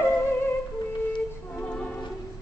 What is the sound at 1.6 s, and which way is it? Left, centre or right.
Music, centre.